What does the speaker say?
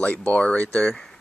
Light bar right there.